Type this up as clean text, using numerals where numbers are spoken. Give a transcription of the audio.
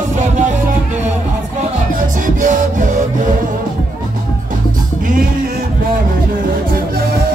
Be.